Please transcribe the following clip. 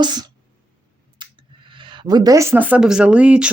Ви десь на себе взяли.